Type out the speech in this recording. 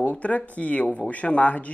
Outra que eu vou chamar de